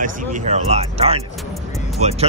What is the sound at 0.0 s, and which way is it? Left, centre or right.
Speech, right.